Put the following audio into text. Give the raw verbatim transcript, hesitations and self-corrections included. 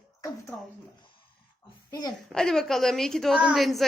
Kapat ağzını. Aferin. Hadi bakalım, iyi ki doğdun Deniz.